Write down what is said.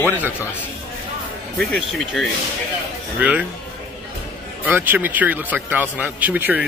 What is that sauce? I'm pretty sure it's chimichurri. Really? Oh, that chimichurri looks like Thousand Island. Chimichurri